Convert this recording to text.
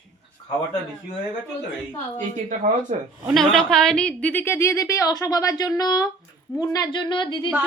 খাওয়াটা বেশি হয়ে গেছে তো এই। এই কেকটা খাওয়া হচ্ছে? ও না, ওটাও খাওয়ায়নি। দিদিকে দিয়ে দিবি, অশোক বাবার জন্য, মুন্নার জন্য, দিদির।